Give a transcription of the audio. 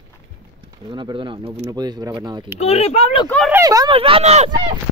Perdona, perdona, no podéis grabar nada aquí. ¡Corre, Pablo, corre! ¡Vamos, vamos!